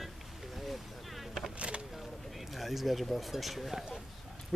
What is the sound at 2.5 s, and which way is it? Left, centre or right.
Speech, centre.